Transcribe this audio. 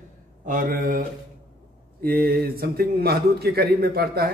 और ये समथिंग महदूद के करीब में पड़ता है।